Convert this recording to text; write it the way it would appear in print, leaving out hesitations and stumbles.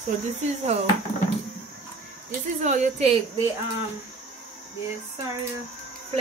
So this is how you take the sorrel.